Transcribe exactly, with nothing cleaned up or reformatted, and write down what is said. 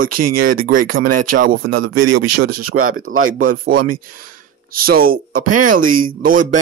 King Eric the Great coming at y'all with another video. Be sure to subscribe, hit the like button for me. So apparently, Lloyd Banks.